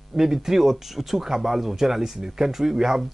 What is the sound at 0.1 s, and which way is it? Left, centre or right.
Speech, centre.